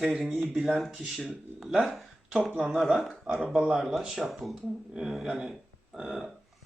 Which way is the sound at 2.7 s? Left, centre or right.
Centre.